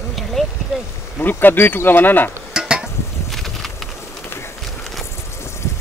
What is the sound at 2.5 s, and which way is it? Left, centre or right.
Stir, centre.